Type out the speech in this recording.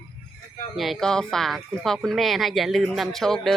ยังไงก็ฝากคุณพ่อคุณแม่นะคะอย่าลืมนำโชคเด้อ